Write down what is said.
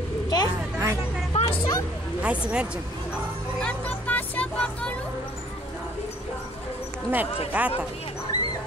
Ce? Hai. Pasă? Hai să mergem. Asta pasă pe acolo? Merge, gata.